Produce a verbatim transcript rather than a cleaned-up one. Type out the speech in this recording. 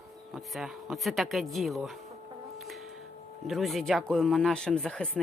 Оце, оце таке діло. Друзі, дякуємо нашим захисникам.